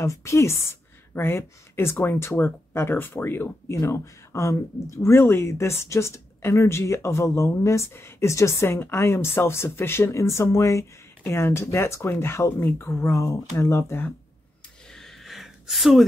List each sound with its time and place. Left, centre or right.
0.0 s speech: left
3.7 s speech: left
14.9 s a sound: centre